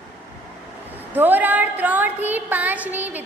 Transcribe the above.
ધોરણ 3થી 5ની.